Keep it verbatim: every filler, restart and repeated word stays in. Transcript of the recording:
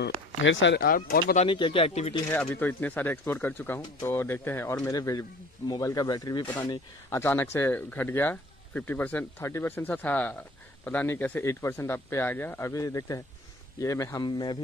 ढेर सारे और, और पता नहीं क्या क्या एक्टिविटी है। अभी तो इतने सारे एक्सप्लोर कर चुका हूँ, तो देखते हैं। और मेरे मोबाइल का बैटरी भी पता नहीं अचानक से घट गया, fifty percent thirty percent सा था, पता नहीं कैसे एट परसेंट आप पे आ गया। अभी देखते हैं। ये मैं हम मैं भी।